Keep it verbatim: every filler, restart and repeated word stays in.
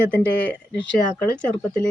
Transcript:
അദ്ദേഹത്തിന്റെ രക്ഷിതാക്കൾ ചെറുപ്പത്തിൽ.